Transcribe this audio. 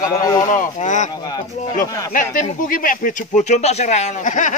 Ngono. Loh, nek timku ki mek bojo tok sing ra ono.